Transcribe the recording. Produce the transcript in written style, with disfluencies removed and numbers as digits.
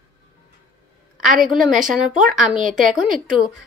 আর এগুলো মেশানোর পর আমি এতে এখন একটু